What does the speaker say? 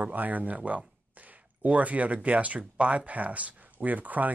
Iron that well. Or if you have a gastric bypass, or you have chronic